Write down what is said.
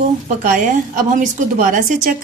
पकाया है। अब हम इसको दोबारा से चेक।